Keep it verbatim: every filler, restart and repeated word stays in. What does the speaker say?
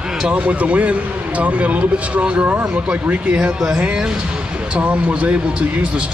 Tom with the win. Tom got a little bit stronger arm. Looked like Ricky had the hand. Tom was able to use the